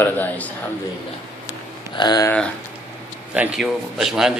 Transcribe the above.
Paradise. الحمد لله. Thank you باشمهندس.